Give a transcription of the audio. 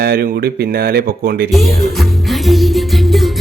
കൂടി പിന്നാലെ പൊക്കോണ്ടിരിക്കുകയാണ്. കടലിനെ കണ്ടു.